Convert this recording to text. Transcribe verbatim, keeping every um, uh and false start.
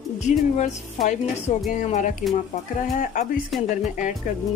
जी viewers, five minutes हो गए हैं, हमारा कीमा पक रहा है। अब इसके अंदर मैं ऐड कर दूँगी।